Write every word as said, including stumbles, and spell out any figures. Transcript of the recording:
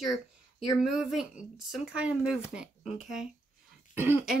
You're, you're moving, some kind of movement, okay? And